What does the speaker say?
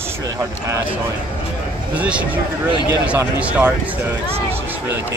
It's just really hard to pass. The only positions you could really get is on restart, so it's just really.